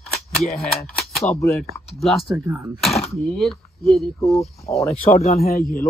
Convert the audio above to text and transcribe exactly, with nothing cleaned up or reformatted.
ये है soft bullet blaster gun. फिर ये देखो और एक शॉर्ट गन है, येलो।